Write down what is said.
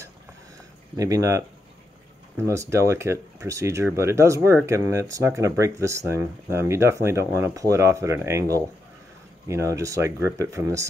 Maybe not the most delicate procedure, but it does work, and it's not going to break this thing. You definitely don't want to pull it off at an angle, you know, just like grip it from this